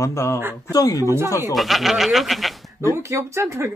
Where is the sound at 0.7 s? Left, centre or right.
Left.